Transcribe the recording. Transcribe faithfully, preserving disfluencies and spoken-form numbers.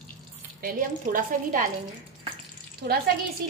पहले हम थोड़ा सा घी डालेंगे, थोड़ा सा घी इसी।